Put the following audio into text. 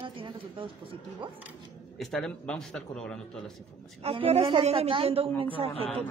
¿Tienen resultados positivos? Vamos a estar corroborando todas las informaciones. ¿A qué hora estarían emitiendo un mensaje?